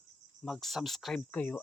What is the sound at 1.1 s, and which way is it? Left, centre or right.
Speech, left.